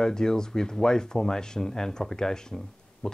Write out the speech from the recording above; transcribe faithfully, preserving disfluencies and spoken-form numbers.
Deals with wave formation and propagation. We'll